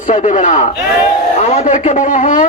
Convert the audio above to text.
দেবে না। আমাদেরকে বলা হয়।